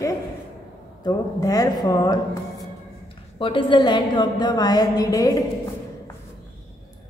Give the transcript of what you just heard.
Okay, તો therefore, what is the length of the wire needed?